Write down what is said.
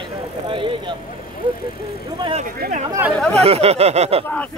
All right, here you go. Who am I hugging? Come here, I'm not.